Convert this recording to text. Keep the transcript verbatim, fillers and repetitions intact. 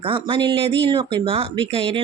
മനില്ലദീ ലുഖിബ ബിഖൈറിൽ.